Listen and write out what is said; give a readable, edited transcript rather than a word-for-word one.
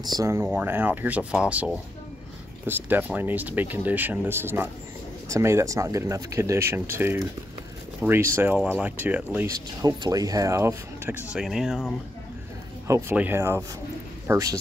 Sun worn out. Here's a fossil. This definitely needs to be conditioned. This is not, to me, that's not good enough condition to resell. I like to at least hopefully have Texas A&M, hopefully have purses.